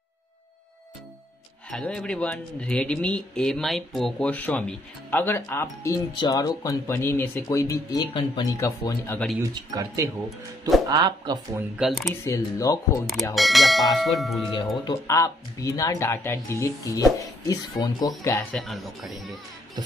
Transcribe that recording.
Hello everyone, Redmi, MI, Poco, Xiaomi, अगर आप इन चारों कंपनी में से कोई भी एक कंपनी का फ़ोन अगर यूज करते हो तो आपका फ़ोन गलती से लॉक हो गया हो या पासवर्ड भूल गए हो तो आप बिना डाटा डिलीट किए इस फ़ोन को कैसे अनलॉक करेंगे। तो।